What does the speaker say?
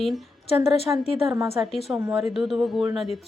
3. चंद्रशांती धर्मासाठी सोमवारी दूध व गूळ नदीत.